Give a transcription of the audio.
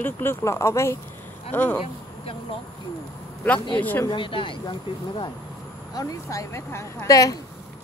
ลึกๆหรอกเอาไว้ อันนี้ยังล็อกอยู่ ล็อกอยู่ใช่ไหม ไม่ได้ ยังติดไม่ได้ เอานี่ใส่ไว้ทาง แต่